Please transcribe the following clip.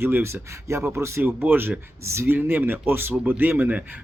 Ділився. Я попросив: Боже, звільни мене, освободи мене.